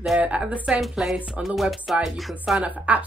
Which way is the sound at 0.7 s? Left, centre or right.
Centre.